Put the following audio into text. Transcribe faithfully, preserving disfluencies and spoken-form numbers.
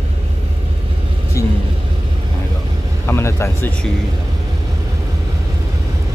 进那个他们的展示区域。